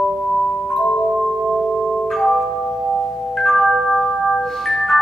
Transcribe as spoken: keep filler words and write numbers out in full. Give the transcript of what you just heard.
(no speech)